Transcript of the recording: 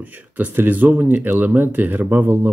Та стилізовані елементи герба.